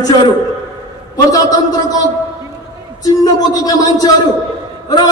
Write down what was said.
मान्छेहरू, प्रजातन्त्रको चिन्ह बोकेका मान्छेहरू र।